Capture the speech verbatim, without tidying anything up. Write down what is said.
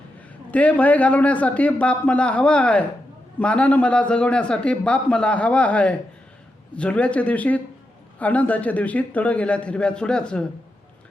ते भय घालवण्यासाठी बाप मला हवा आहे, मानानं मला जगवण्यासाठी बाप मला हवा आहे. झुलव्याच्या दिवशी, आनंदाच्या दिवशी तडं गेल्या हिरव्या चुड्याचं.